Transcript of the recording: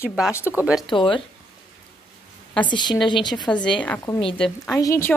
Debaixo do cobertor, assistindo a gente a fazer a comida. Ai, gente,